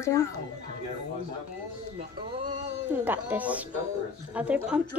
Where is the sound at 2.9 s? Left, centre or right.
Centre.